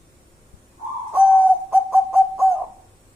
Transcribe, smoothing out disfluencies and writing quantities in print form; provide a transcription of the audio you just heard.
(no speech)